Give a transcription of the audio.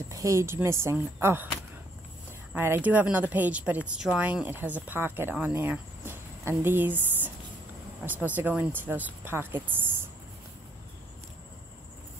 A page missing. Oh, all right, I do have another page, but it's drying. It has a pocket on there. And these are supposed to go into those pockets.